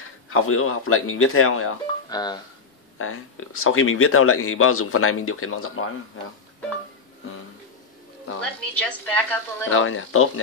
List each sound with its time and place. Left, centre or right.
0.3 s speech: left
2.0 s speech: centre
3.0 s speech: left
8.4 s a woman's voice: centre
9.7 s speech: left